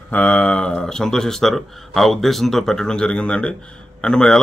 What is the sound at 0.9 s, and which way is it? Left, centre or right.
Speech, centre.